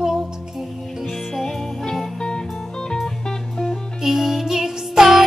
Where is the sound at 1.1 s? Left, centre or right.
Centre.